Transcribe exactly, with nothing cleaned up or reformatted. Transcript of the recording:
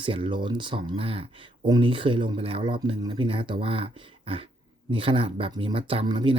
เสียนโล้นสองหน้า องค์นี้เคยลงไปแล้วรอบหนึ่งนะพี่นะ แต่ว่าอ่ะนี่ขนาดแบบมีมัดจำนะพี่นะ